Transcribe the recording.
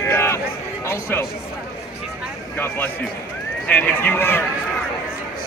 Also, God bless you. And if you are.